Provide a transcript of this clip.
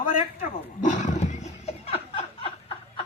আমার একটা বাবা।